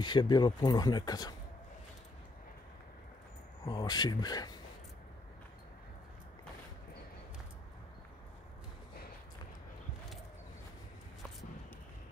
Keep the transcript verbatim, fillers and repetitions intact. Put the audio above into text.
Ih je bilo puno nekada. Ovo šiblje.